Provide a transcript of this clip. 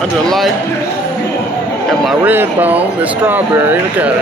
Under the light, and my red bone, Miss Strawberry, look at her.